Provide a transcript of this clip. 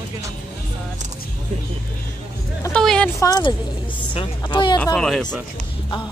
I thought we had 5 of these. Huh? I thought we had 5 of these. I thought I had 5. Oh.